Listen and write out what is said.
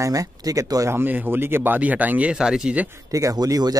है, ठीक है। तो हम होली के बाद ही हटाएंगे सारी चीज़ें, ठीक है। होली हो जाए।